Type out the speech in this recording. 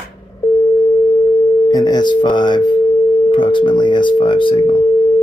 and S5, approximately S5 signal.